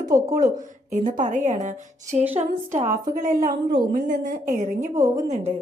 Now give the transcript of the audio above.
പൊക്കോളൂ എന്ന് പറയാണ്. ശേഷം സ്റ്റാഫുകളെല്ലാം റൂമിൽ നിന്ന് ഇറങ്ങി പോകുന്നുണ്ട്.